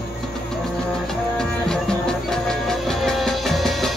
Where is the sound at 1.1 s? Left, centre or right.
Centre.